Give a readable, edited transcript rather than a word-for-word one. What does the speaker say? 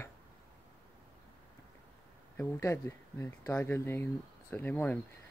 They're all dead. They died early Saturday morning.